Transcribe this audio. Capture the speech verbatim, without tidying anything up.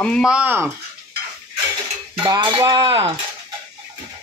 अम्मा, बाबा।